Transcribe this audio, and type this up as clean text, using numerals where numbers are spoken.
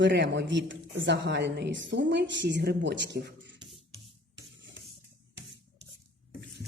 Беремо від загальної суми 6 грибочків.